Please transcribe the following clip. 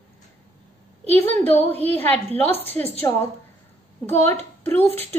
Even though he had lost his job, God proved to